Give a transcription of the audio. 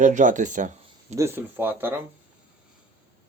Заряджатися десульфатором.